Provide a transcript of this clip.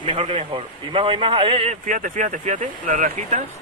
Mejor que mejor. Y más, fíjate, fíjate, fíjate, las rajitas.